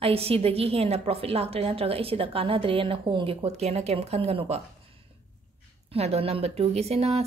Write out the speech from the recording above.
ꯑꯩ ꯁꯤꯗꯒꯤ ꯍꯦꯟꯅ ꯄ꯭ꯔꯣꯐꯤꯠ ꯂꯥꯛꯇ꯭ꯔꯦ ꯅꯠꯇ꯭ꯔꯒ ꯑꯩ ꯁꯤꯗ ꯀꯥꯟꯅꯗ꯭ꯔꯦꯅ ꯍꯣꯡꯒꯦ ꯈꯣꯠꯀꯦꯅ ꯀꯩꯝ ꯈꯟꯒꯅꯨꯀꯣ. ꯑꯗꯣ ꯅꯝꯕꯔ 2ꯒꯤꯁꯤꯅ.